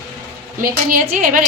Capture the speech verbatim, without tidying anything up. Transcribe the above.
মেখে নিয়েছি। এবার।